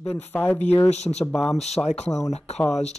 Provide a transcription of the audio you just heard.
It's been 5 years since a bomb cyclone caused